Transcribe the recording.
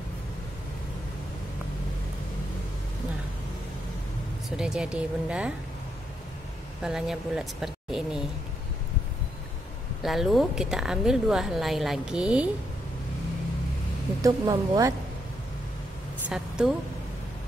Nah, sudah jadi Bunda, kepalanya bulat seperti ini. Lalu kita ambil dua helai lagi untuk membuat satu.